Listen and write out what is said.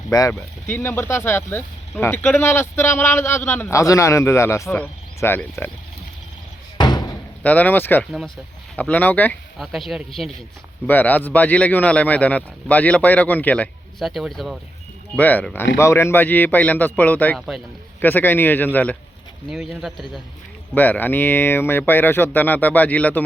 बर बर. 3 नंबर तास आहे आतलं. तिकडून आला असतं तर आम्हाला अजून आनंद झाला. अजून आनंद झाला असता. हो. चालेल चालेल. दादा नमस्कार. नमस्कार. आपलं नाव काय? आकाश गाडगे, शेंडीचिंच. बर, आज बाजीला घेऊन आलाय मैदानात. बाजीला पैरा कोण केलाय? सातेवाडीचा बावरे. बर, आणि बावऱ्यान बाजी पहिल्यांदाच पळवताय? हा, पहिल्यांदा. कसं काय नियोजन झालं? नियोजन रात्री झालं. बर, आणि म्हणजे पैरा शोधताना आता बाजीला तुम्हाला.